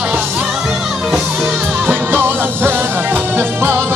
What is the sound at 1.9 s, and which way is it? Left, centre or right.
Music, right.